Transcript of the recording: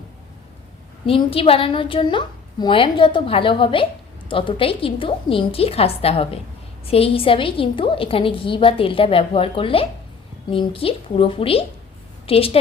নিমকি বানানোর জন্য ময়াম যত ভালো হবে ততটাই কিন্তু নিমকি খাস্তা হবে। সেই হিসাবেই কিন্তু এখানে ঘি বা তেলটা ব্যবহার করলে নিমকির পুরোপুরি টেস্টটা।